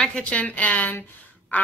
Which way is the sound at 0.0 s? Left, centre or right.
Centre.